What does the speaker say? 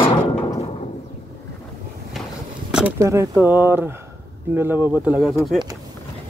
Operator. Nilaba ba talaga susi?